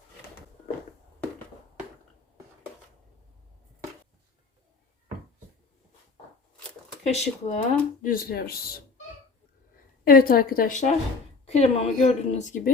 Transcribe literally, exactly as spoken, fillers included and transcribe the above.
Kaşıkla düzlüyoruz. Evet arkadaşlar, kremamı gördüğünüz gibi.